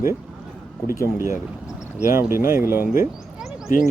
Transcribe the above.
குடிக்க முடியாது. ஏன் அப்படின்னா இதில் வந்து தீங்கு.